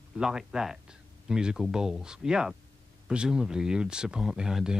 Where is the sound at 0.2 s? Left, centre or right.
Centre.